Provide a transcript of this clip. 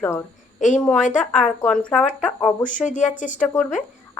এই ময়দা আর কর্নফ্লাওয়ারটা অবশ্যই দেওয়ার চেষ্টা করবে।